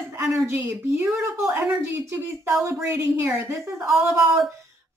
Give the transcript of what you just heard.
Energy, beautiful energy to be celebrating here. This is all about